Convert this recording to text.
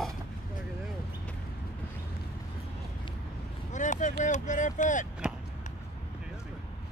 Fucking hell. Good effort, Will, good effort.